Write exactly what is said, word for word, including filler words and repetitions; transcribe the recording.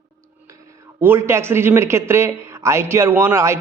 Old tax রিজিমের ক্ষেত্রে ITR one R I.